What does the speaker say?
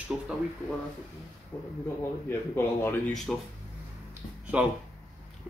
Stuff that we've got. We've got a lot of, yeah, we've got a lot of new stuff. So.